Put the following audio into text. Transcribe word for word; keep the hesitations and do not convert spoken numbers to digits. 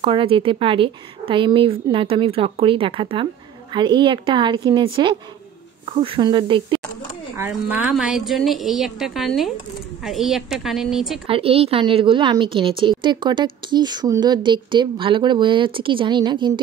করা যেতে পারে, তাই আমি নয়তো আমি ভ্লগ করেই দেখাতাম। আর এই একটা হার কিনেছে, খুব সুন্দর দেখতে। আর মা মায়ের জন্য এই একটা কানে আর এই একটা কানের নিচে, আর এই কানেরগুলো আমি কিনেছি। প্রত্যেক কটা কি সুন্দর দেখতে, ভালো করে বোঝা যাচ্ছে কি জানি না, কিন্তু।